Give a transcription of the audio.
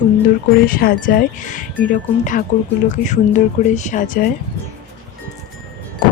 সুন্দর করে সাজায়, এরকম ঠাকুরগুলোকে সুন্দর করে সাজায়।